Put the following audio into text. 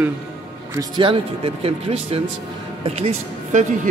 Christianity. They became Christians at least 30